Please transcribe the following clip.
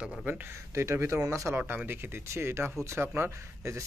পারবেন। তো এটার ভিতর ওড়না সালোয়ারটা আমি দেখিয়ে দিচ্ছি। এটা হচ্ছে আপনার এই যে।